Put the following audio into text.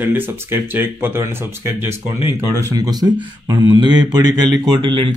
Subscribe చేయకపోతే వెంటనే subscribe చేసుకోండి. ఇంకా విషయానికి వస్తే మనం ముందుగా ఈ పొడి కలికోటి.